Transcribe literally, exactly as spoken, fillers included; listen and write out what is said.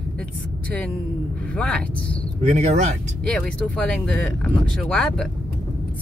Let's turn right. We're going to go right. Yeah, we're still following the, I'm not sure why, but